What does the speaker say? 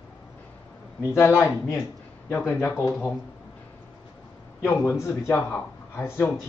你在 LINE 里面要跟人家沟通，用文字比较好，还是用？